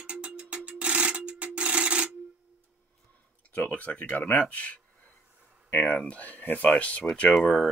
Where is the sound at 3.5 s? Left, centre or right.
Left.